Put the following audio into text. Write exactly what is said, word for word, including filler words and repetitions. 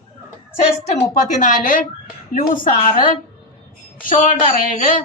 Chest മുപ്പത്തിനാല്, loose ആറ്, shoulder ഏഴ്.